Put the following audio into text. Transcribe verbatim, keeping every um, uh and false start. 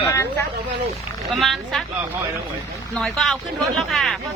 มาณสัก ประมาณสัก หน่อยก็เอาขึ้นรถแล้วค่ะ